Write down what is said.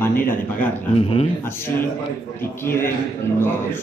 Manera de pagarla. Así liquiden los.